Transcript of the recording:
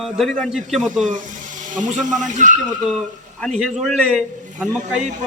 दलितांची इतके मतं, मुसलमानांची इतके मतं आणि हे जोडले आणि मग काही.